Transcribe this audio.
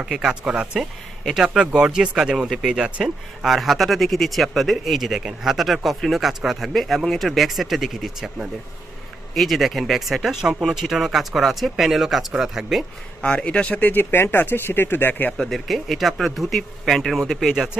কাজ করা আছে। এটা আপনার গর্জিয়াস কাজের মধ্যে পেয়ে যাচ্ছেন। আর হাতাটা দেখিয়ে দিচ্ছি আপনাদের, এই যে দেখেন হাতাটার কফলিনও কাজ করা থাকবে এবং এটার ব্যাক সাইডটা দেখিয়ে দিচ্ছি আপনাদের। এই যে দেখেন ব্যাক সাইডটা সম্পূর্ণ ছিটানো কাজ করা আছে, প্যানেলও কাজ করা থাকবে। আর এটার সাথে যে প্যান্টটা আছে সেটা একটু দেখে আপনাদেরকে। এটা আপনার ধুতি প্যান্টের মধ্যে পেয়ে যাচ্ছেন।